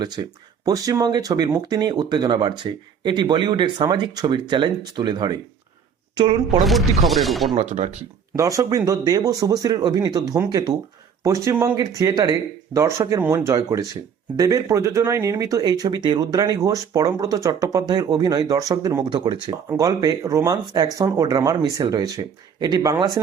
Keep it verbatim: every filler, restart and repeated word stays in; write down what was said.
চলেছে। পশ্চিমবঙ্গে ছবির মুক্তি নিয়ে উত্তেজনা বাড়ছে। এটি বলিউডের সামাজিক ছবির চ্যালেঞ্জ তুলে ধরে। চলুন, পরবর্তী খবরের উপর নজর রাখি। দর্শকবৃন্দ, দেব ও শুভশ্রীর অভিনীত ধূমকেতু পশ্চিমবঙ্গের থিয়েটারে দর্শকের মন জয় করেছে। দেবের প্রযোজনায় নির্মিত এই ছবিতে রুদ্রাণী ঘোষ, পরমব্রত চট্টোপাধ্যায়ের অভিনয় দর্শকদের মুগ্ধ করেছে। গল্পে রোমান্স, অ্যাকশন ও ড্রামার মিশেল রয়েছে। এটি বাংলা সিনেমা।